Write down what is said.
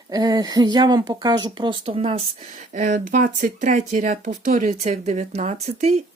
Я вам покажу просто, в нас 23 ряд повторюється як 19.